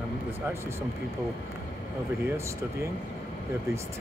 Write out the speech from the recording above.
There's actually some people over here studying. We have these